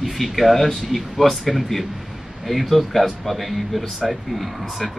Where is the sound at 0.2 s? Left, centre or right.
Centre.